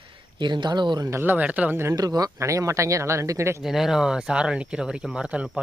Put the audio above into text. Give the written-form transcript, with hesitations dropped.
இருந்தாலும் ஒரு நல்ல இடத்துல வந்து நின்றுருக்கோம். நனைய மாட்டாங்க, நல்லா நின்றுக்கிட்டே. இந்த நேரம் சாரல் நிற்கிற வரைக்கும் மரத்தில்.